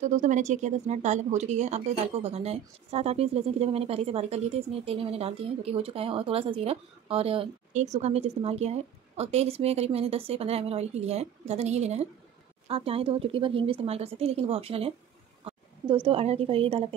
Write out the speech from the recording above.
तो दोस्तों मैंने चेक किया 10 मिनट दाल हो चुकी है। अब दाल को भगाना है। 7-8 पीस लहसुन की जब मैंने पहले से बारीक कर लिए थे, इसमें तेल में मैंने डाल दिए हैं जो कि हो चुका है। और थोड़ा सा ज़ीरा और एक सूखा मिर्च इस्तेमाल किया है। और तेल इसमें करीब मैंने 10 से 15 ml oil ही लिया है, ज़्यादा नहीं लेना है। आप चाहें तो चुटकी भर हींग भी इस्तेमाल कर सकते हैं, लेकिन वो ऑप्शनल है। दोस्तों अरहर की फरी दाल।